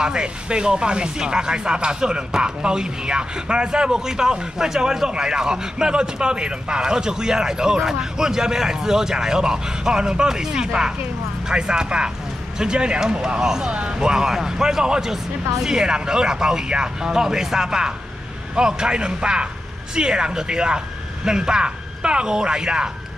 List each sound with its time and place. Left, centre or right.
0.0 s speech: right